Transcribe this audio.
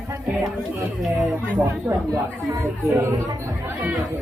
เป็นกาแฟของจังหวัดศรีสะเกษนะครับที่อำเภอ